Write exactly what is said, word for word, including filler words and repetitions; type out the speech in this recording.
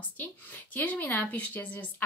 Tiež mi napíšte, že z